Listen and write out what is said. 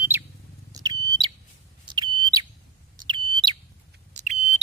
(no speech)